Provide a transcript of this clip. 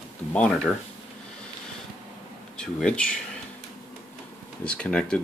The monitor, to which is connected